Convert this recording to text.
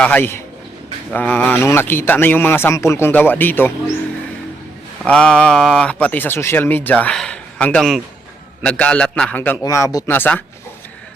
Bahay. Nung nakita na yung mga sample kong gawa dito, pati sa social media, hanggang nagkalat na, hanggang umabot na sa